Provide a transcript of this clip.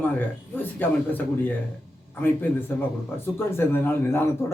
யோசிக்காமல் பேசக்கூடிய அமைப்பை இந்த செவ்வாய் கொடுப்பார். சுக்கிரன் சேர்ந்ததுனால நிதானத்தோடு.